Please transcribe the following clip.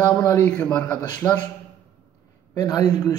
Selamun Aleyküm arkadaşlar. Ben Halil.